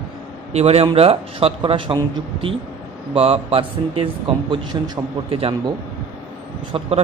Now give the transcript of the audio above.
এবারে আমরা শতকরা সংযুক্তি বা পার্সেন্টেজ কম্পোজিশন সম্পর্কে জানব। শতকরা